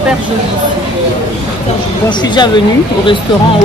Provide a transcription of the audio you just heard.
Super joli. Bon, je suis déjà venue au restaurant.